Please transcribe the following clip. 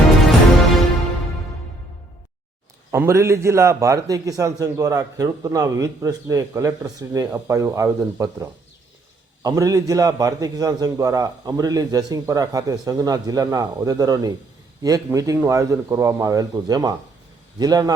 અમરેલી જિલ્લા ભારતીય કિસાન સંઘ દ્વારા ખેડૂતોના વિવિધ પ્રશ્ને કલેક્ટરશ્રીને અપાયું આવેદનપત્ર. અમરેલી જિલ્લા ભારતીય કિસાન સંઘ દ્વારા અમરેલી જયસિંહપરા ખાતે સંઘના જિલ્લાના હોદ્દેદારોની એક મિટિંગનું આયોજન કરવામાં આવેલ હતું, જેમાં જિલ્લાના